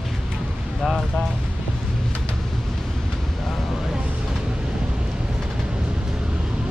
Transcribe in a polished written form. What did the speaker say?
Dal, dal.